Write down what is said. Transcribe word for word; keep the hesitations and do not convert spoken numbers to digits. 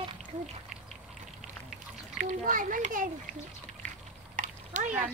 ขึ้น คุณบ่อยมันเด่นขึ้น เขาอยาก